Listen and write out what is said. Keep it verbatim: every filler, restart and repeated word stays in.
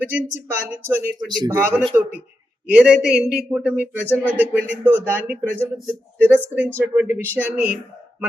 విభజించి పాలించు అనేటువంటి భావనతోటి ఏదైతే ఇండి కూటమి ప్రజల వద్దకు వెళ్ళిందో దాన్ని ప్రజలు తి- తిరస్కరించినటువంటి విషయాన్ని.